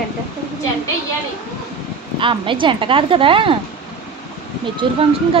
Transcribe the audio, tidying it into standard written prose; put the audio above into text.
ఆ అమ్మాయి జంట కాదు కదా, మెచ్యూర్ ఫంక్షన్ కదా.